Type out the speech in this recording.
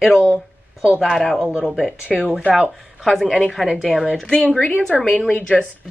It'll pull that out a little bit too without causing any kind of damage. The ingredients are mainly just